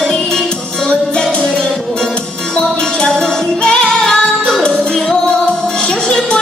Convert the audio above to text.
Тихо сонця джерело, мов дівча вродливе ранком розцвіло, що ж.